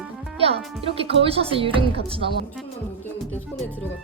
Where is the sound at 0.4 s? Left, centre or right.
Centre.